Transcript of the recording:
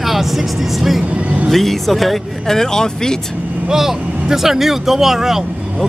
60 Lee. Lees, okay. Yeah. And then on feet? Oh, these are new, double RL.